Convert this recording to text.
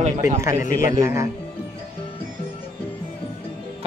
เป็น carnelian นะคะ